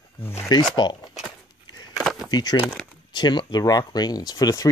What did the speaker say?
Baseball, featuring Tim the Rock Raines. For the